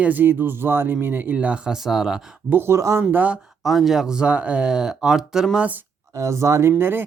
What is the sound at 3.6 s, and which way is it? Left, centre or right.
Speech, centre.